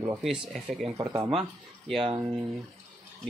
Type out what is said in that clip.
Glofish. Efek yang pertama yang